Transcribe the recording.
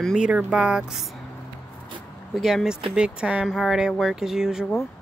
Meter box. We got Mr. Big Time hard at work as usual.